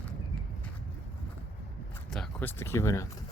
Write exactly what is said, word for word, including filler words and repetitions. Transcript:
Так, ось такий варіант.